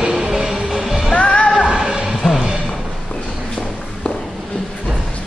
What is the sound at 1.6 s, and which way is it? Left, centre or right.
Music, centre.